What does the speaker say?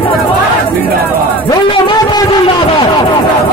दुर्गा माता जिंदाबाद।